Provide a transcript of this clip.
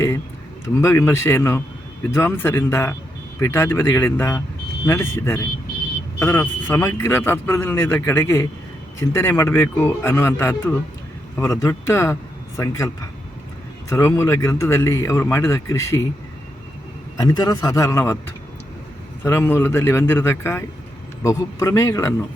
ತುಂಬ ವಿಮರ್ಶೆಯನ್ನು ವಿದ್ವಾಂಸರಿಂದ, ಪೀಠಾಧಿಪತಿಗಳಿಂದ ನಡೆಸಿದ್ದಾರೆ. ಅದರ ಸಮಗ್ರ ತಾತ್ಪರ್ಯ ನಿರ್ಣಯದ ಕಡೆಗೆ ಚಿಂತನೆ ಮಾಡಬೇಕು ಅನ್ನುವಂತಹದ್ದು ಅವರ ದೊಡ್ಡ ಸಂಕಲ್ಪ. ಸರ್ವಮೂಲ ಗ್ರಂಥದಲ್ಲಿ ಅವರು ಮಾಡಿದ ಕೃಷಿ ಅನಿತರ ಸಾಧಾರಣವಾದ್ದು. ಸರ್ವಮೂಲದಲ್ಲಿ ಬಂದಿರತಕ್ಕ ಬಹುಪ್ರಮೇಯಗಳನ್ನು.